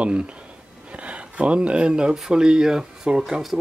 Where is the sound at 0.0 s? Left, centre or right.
Right.